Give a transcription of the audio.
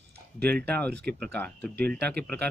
Delta और उसके प्रकार। तो डेल्टा के प्रकार।